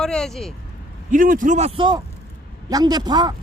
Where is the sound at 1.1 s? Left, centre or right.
Right; by 3.3 s centre.